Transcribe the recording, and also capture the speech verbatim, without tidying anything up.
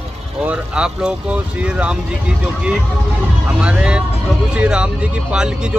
और आप लोगों को श्री राम जी की, जो कि हमारे प्रभु श्री राम जी की पालकी जो।